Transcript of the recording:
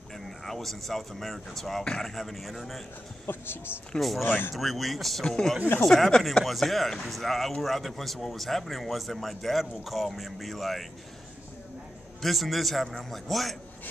And I was in South America, so I didn't have any internet. Oh, jeez. For like 3 weeks. So what was happening was, yeah, because we were out there playing. So what was happening was that my dad will call me and be like, this and this happened. I'm like, what?